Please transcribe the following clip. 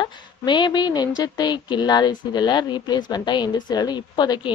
Maybe நெஞ்சத்தை கில்லாதே சீரியலை ரீப்ளேஸ்மெண்ட்டாக எந்த சீரியலும் இப்போதைக்கு.